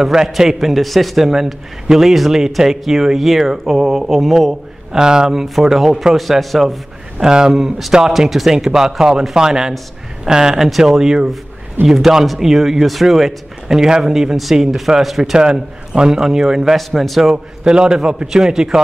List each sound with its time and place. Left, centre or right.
0.0 s a man's voice: centre
4.5 s a man's voice: centre
7.2 s speech: centre
8.1 s speech: centre
11.8 s a man's voice: right
12.4 s a man's voice: centre
13.7 s speech: centre
14.3 s a man's voice: centre
15.3 s a man's voice: centre
16.7 s a man's voice: centre
17.3 s speech: centre